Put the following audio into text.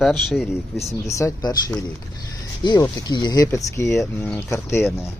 Перший рік, 81 рік. І отакі єгипетські картини.